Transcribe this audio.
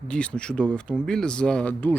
Дійсно чудовий автомобіль за дуже.